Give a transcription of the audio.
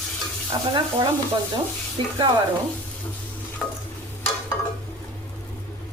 அப்போ தான் குழம்பு கொஞ்சம் திக்காக வரும்.